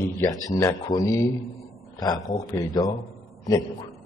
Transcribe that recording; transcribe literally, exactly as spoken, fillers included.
نیت نکنی تحقق پیدا نمی‌کنه.